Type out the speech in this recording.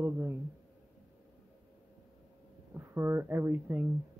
Green for everything.